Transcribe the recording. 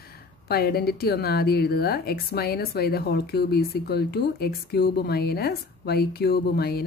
അപ്പോൾ identity ഒന്ന് ആദ്യം എഴുതുക. X minus y the whole cube is equal to x cube minus y cube minus.